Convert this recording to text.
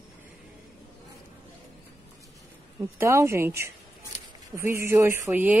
Então, gente, o vídeo de hoje foi